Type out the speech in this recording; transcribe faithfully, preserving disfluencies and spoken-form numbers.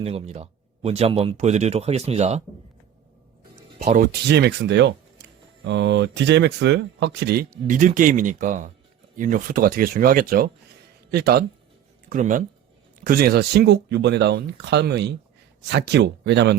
있는 겁니다. 뭔지 한번 보여드리도록 하겠습니다. 바로 디제이맥스인데요. 어, 디제이맥스 확실히 리듬 게임이니까 입력 속도가 되게 중요하겠죠. 일단 그러면 그 중에서 신곡 요번에 나온 카무이 사 킬로미터, 왜냐면.